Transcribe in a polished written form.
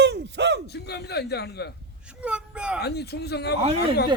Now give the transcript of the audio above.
충성! 신고합니다 이제 하는 거야. 신고합니다. 아니 충성하고 바로 아니 이제.